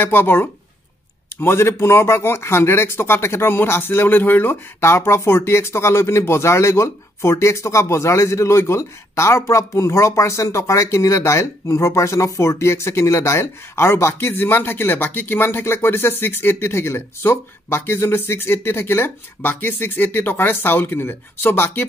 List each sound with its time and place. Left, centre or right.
0.0 s speech: left